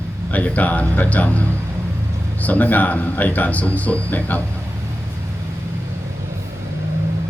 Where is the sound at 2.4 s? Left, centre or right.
Left.